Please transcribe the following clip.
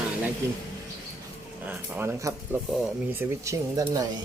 แรงจริง ประมาณนั้นครับ แล้วก็มี switching ด้านใน